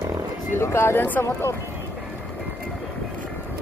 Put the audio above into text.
Delikadan sa motor.